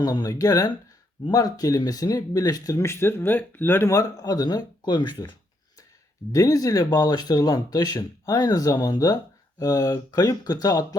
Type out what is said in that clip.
Anlamına gelen mar kelimesini birleştirmiştir ve Larimar adını koymuştur. Deniz ile bağlaştırılan taşın aynı zamanda kayıp kıta.